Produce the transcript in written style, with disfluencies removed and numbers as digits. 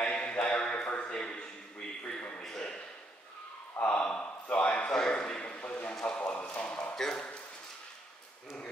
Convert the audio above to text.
Even diarrhea first day, which we frequently get. So I'm sorry for being completely unhelpful on this phone call. Yeah.